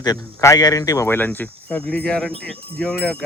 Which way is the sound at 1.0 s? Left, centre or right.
Left.